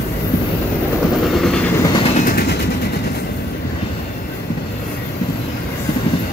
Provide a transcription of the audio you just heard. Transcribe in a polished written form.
(no speech)